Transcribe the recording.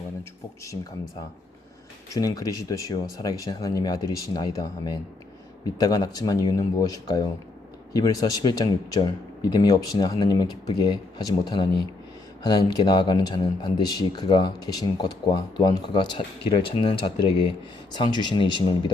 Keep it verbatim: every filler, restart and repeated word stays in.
하는 축복 주심 감사. 주는 그리스도시요 살아계신 하나님의 아들이시나이다. 아멘. 믿다가 낙심한 이유는 무엇일까요? 히브리서 십일 장 육 절. 믿음이 없이는 하나님을 기쁘게 하지 못하나니 하나님께 나아가는 자는 반드시 그가 계신 것과 또한 그가 차, 길을 찾는 자들에게 상 주시는 이심을 믿어.